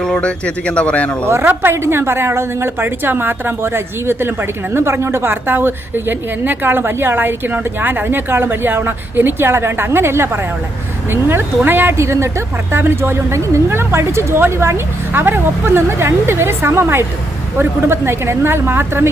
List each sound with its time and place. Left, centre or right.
0.0 s speech: centre
1.5 s a woman's voice: right
11.9 s speech: right
12.7 s a woman's voice: right